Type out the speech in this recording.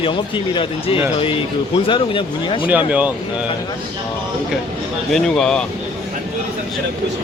영업팀이라든지 저희 그 본사로 그냥 문의하시면 문의하면 네. 아, 이렇게 메뉴가.